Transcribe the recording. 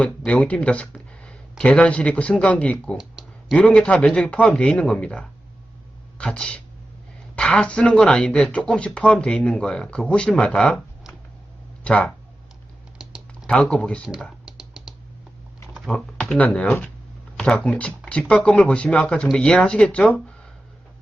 내용이 띱니다. 계단실 있고 승강기 있고 이런 게 다 면적이 포함되어 있는 겁니다. 같이. 다 쓰는 건 아닌데 조금씩 포함되어 있는 거예요. 그 호실마다. 자, 다음 거 보겠습니다. 끝났네요. 자, 그럼 집 밖 건물 보시면 아까 전부 이해하시겠죠?